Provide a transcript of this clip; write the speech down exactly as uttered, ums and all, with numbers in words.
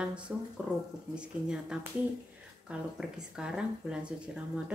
Langsung kerupuk miskinnya. Tapi kalau pergi sekarang bulan suci Ramadan.